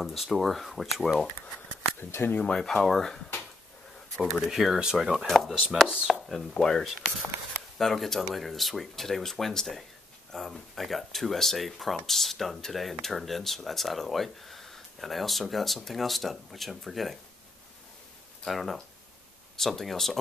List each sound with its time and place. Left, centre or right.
0.0 s speech: centre
2.0 s speech: left
2.3 s speech: centre
4.5 s speech: centre
5.2 s speech: centre
5.9 s speech: centre
6.1 s speech: centre
18.4 s speech: centre